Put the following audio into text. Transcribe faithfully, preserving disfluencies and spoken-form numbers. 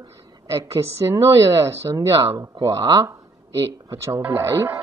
è che se noi adesso andiamo qua e facciamo play.